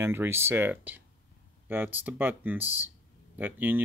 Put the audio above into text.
And reset. That's the buttons that you